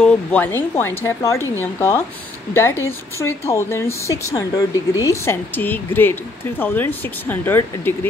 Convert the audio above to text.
Boiling point है platinum का, that is 3600 degree centigrade, 3600 degree.